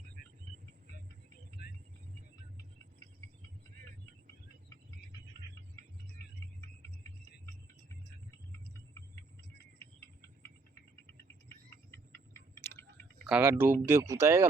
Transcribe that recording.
কাকা ডুব দিয়ে কোথায় গেল?